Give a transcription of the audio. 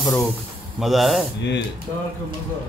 फरूक, मज़ा है? ये।